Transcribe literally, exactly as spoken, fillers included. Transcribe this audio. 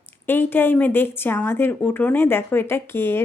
এই টাইমে দেখছি আমাদের উঠোনে দেখো এটা কে।